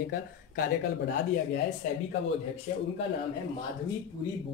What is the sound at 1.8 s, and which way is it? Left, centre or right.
Speech, left.